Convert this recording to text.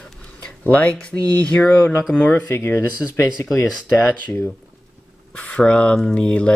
Like the Hiro Nakamura figure, this is basically a statue from the